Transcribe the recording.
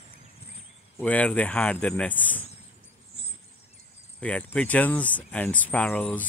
where they had their nests. We had pigeons and sparrows.